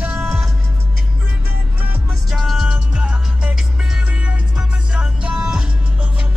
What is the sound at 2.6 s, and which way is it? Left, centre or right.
Music, centre.